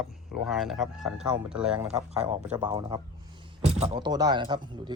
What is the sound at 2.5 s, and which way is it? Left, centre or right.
Speech, centre.